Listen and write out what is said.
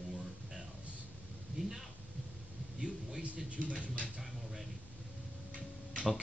Or else. Enough! You've wasted too much of my time already.